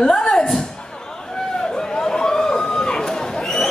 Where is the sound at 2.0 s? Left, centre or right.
Centre.